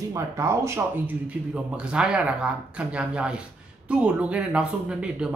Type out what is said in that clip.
မှာတောက်လျှောက် injury ဖြစ်ပြီးတော့မကစားရတာကခပ်များများရယ်။သူ့ကိုလွန်ခဲ့တဲ့နောက်ဆုံး2နှစ်အတွင်း။